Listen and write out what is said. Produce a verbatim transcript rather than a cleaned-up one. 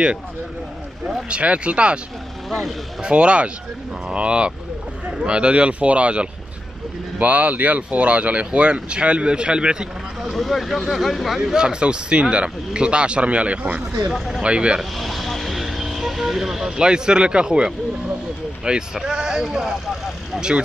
ياك شحال؟ ثلاثطاش fourrage. هاك هذا ديال ال fourrage الخوت، بال ديال ال fourrage الاخوان. شحال شحال بعتي؟ خمسة وستين درهم، ثلاثطاش مية الاخوان. الله يبارك، الله يسر لك أخويا، الله يسر. نمشيو.